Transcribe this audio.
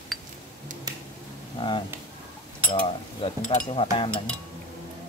Rồi, giờ chúng ta sẽ hòa tan này.